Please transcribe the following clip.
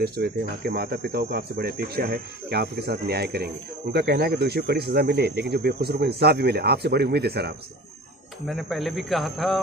Arrest हुए थे, वहाँ के माता पिताओं को आपसे बड़ी अपेक्षा है कि आप उनके साथ न्याय करेंगे। उनका कहना है कि दोषियों को कड़ी सजा मिले, लेकिन जो बेकसूर को इंसाफ भी मिले। आपसे बड़ी उम्मीद है सर आपसे। मैंने पहले भी कहा था।